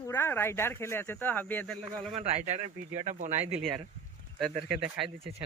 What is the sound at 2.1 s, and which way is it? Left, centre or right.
Speech, right.